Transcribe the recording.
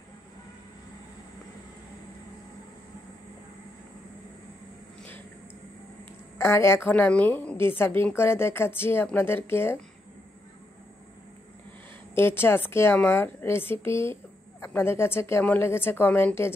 আর এখন আমি ডিসার্ভিং করে দেখাচ্ছি আপনাদেরকে। এ হচ্ছে আজকে আমার রেসিপি। আপনাদের কাছে কেমন লেগেছে কমেন্টে।